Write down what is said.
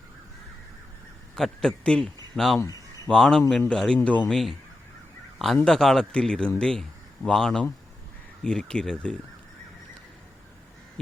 கட்டத்தில் நாம் வானம் என்று அறிந்தோமே, அந்த காலத்தில் இருந்தே வானம் இருக்கிறது.